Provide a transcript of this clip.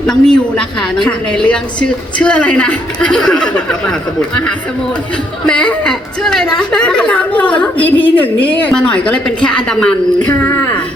น้องนิวนะคะ น้องนิวในเรื่องชื่ออะไรนะ มหาสมุทรครับมหาสมุทร มหาสมุทร แม่ ชื่ออะไรนะ แม่ไม่รับเหรอ EP 1นี่ มาหน่อยก็เลยเป็นแค่อันดามัน ค่ะ